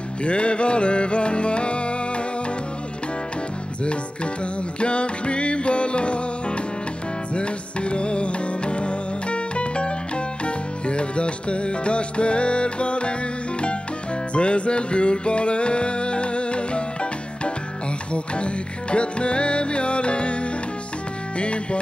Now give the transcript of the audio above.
Եվ արև անմար, ձեզ կտամ կյանքն իմ բոլոր, ձեր սիրո համար։ Եվ դաշտեր, դաշտեր բարի, ձեզ էլ բյուր բարեր, ախ օգնեք գտնեմ յարիս իմ։